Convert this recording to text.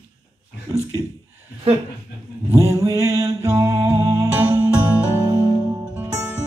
Los geht's. When we're gone.